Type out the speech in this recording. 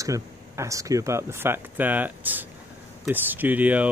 Going to ask you about the fact that this studio